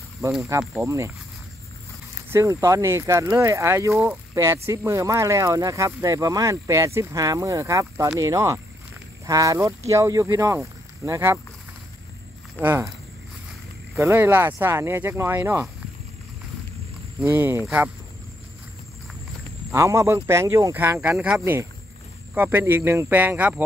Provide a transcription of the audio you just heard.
เบิ่งครับผมนี่ ซึ่งตอนนี้ก็เลยอายุ 80 มื้อมาแล้วนะครับ ได้ประมาณ 85 มื้อครับ ตอนนี้เนาะ ถ่ารถเกี่ยวอยู่พี่น้องนะครับ ก็เลยล่าช้าเนี่ยจักหน่อยเนาะ นี่ครับ เอามาเบิ่งแปลงอยู่ข้างกันครับนี่ ก็เป็นอีกหนึ่งแปลงครับผม